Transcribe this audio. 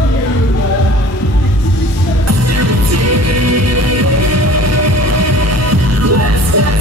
(no speech)